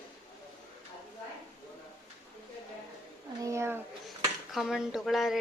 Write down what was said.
અને અહીંયા ખમણ ઢોકળા.